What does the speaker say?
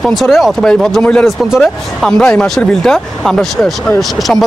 স্পন্সরে অথবা এই ভদ্রমহিলার স্পন্সরে আমরা এই মাসের বিলটা আমরা।